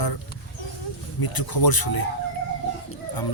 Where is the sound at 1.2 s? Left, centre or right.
Left.